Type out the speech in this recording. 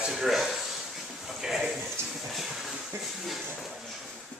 A drill. Okay?